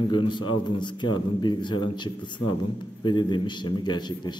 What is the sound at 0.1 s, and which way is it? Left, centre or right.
A man's voice, centre.